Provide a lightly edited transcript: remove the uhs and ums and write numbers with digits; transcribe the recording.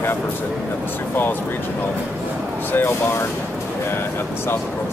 Heifers at the Sioux Falls Regional Sale Barn at the South Dakota.